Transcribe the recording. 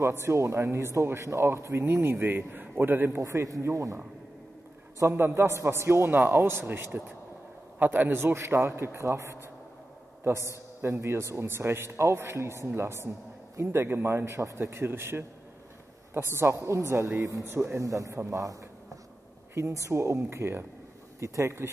Situation, einen historischen Ort wie Ninive oder den Propheten Jona, sondern das, was Jona ausrichtet, hat eine so starke Kraft, dass, wenn wir es uns recht aufschließen lassen in der Gemeinschaft der Kirche, dass es auch unser Leben zu ändern vermag, hin zur Umkehr, die tägliche.